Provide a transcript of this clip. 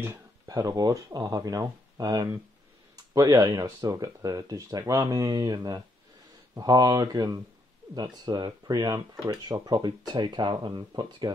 Pedalboard, I'll have you know. But yeah, you know, still got the Digitech Whammy and the Hog, and that's a preamp, which I'll probably take out and put together.